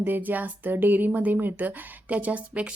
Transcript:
जे असतं डेअरीमध्ये मिळतं त्याच्यापेक्षा.